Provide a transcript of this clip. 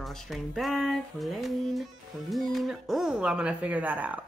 Drawstring bag, Polène. Ooh, I'm gonna figure that out.